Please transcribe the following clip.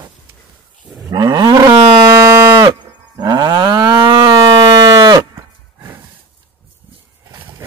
(no speech)